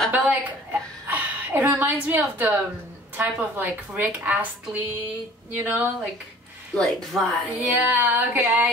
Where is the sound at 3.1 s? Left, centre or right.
Right.